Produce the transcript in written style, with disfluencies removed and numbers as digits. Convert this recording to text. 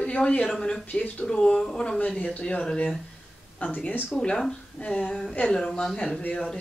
Jag ger dem en uppgift och då har de möjlighet att göra det antingen i skolan eller om man hellre gör det.